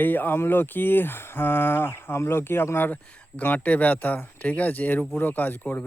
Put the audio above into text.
এই আমলকি আপনার গাঁটে ব্যথা, ঠিক আছে, এর উপরও কাজ করবে।